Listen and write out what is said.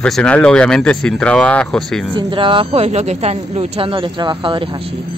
Profesional, obviamente, sin trabajo, sin... Sin trabajo es lo que están luchando los trabajadores allí.